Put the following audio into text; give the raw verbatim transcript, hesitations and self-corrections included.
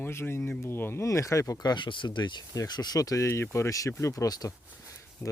Може, і не було. Ну, нехай поки що сидить. Якщо що, то я її перещеплю просто.